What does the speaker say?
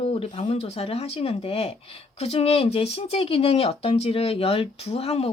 우리 방문조사를 하시는데 그 중에 이제 신체 기능이 어떤지를 12항목.